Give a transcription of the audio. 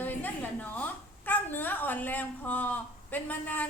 ยนั่นแหละหนอ กล้ามเนื้ออ่อนแรงพอ เป็นมานาน